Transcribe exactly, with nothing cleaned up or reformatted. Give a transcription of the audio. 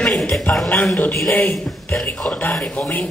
Parlando di lei, per ricordare momenti.